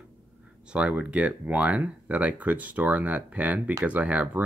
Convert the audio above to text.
So I would get one that I could store in that pen because I have room.